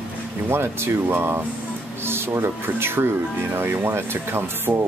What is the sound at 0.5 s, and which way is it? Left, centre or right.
Speech, right.